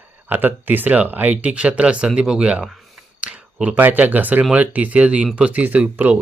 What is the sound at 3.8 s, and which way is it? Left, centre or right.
Speech, right.